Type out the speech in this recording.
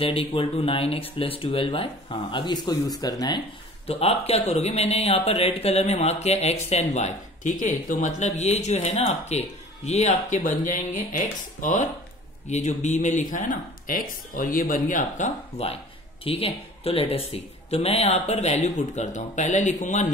equal to 9x plus 12y। हाँ, अभी इसको यूज करना है। तो आप क्या करोगे, मैंने यहाँ पर रेड कलर में मार्क किया x and Y, ठीक है। तो मतलब ये जो है ना आपके, ये आपके बन जाएंगे x और ये जो b में लिखा है ना x, और ये बन गया आपका y, ठीक है। तो let us सी, तो मैं यहाँ पर वैल्यू पुट करता हूँ। पहले लिखूंगा।